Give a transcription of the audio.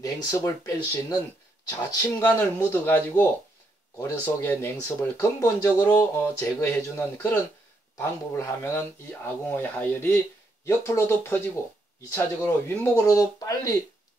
냉습을 뺄 수 있는 좌침관을 묻어가지고 고래 속의 냉습을 근본적으로 제거해주는 그런 방법을 하면은 이 아궁의 하열이 옆으로도 퍼지고 2차적으로 윗목으로도 빨리.